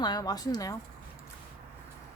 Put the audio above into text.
맛있네요.